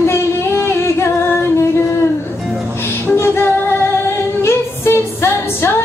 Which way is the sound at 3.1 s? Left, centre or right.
Left.